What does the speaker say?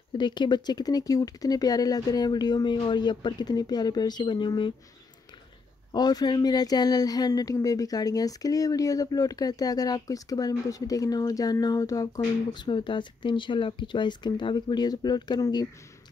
तो देखिए बच्चे कितने क्यूट, कितने प्यारे लग रहे हैं वीडियो में, और ये अपर कितने प्यारे प्यारे से बने हुए हैं। और फ्रेंड मेरा channel hand knitting baby cardigans के लिए वीडियोस अपलोड करता है। अगर आपको इसके बारे में कुछ भी देखना हो, जानना हो तो आप कमेंट बॉक्स में बता सकते हैं। इंशाल्लाह आपकी चॉइस के मुताबिक वीडियोस अपलोड करूँगी।